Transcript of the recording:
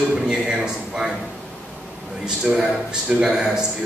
Putting your hand on some vinyl. You know, you still gotta have skills.